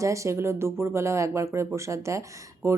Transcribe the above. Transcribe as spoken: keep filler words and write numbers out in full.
যায় সেগুলো দুপুরবেলাও একবার করে প্রসাদ দেয়।